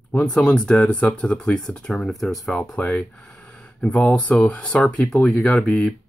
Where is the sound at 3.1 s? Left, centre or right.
Centre.